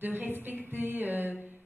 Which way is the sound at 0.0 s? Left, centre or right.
Right.